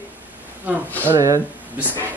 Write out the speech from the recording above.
Oh. Ano yan?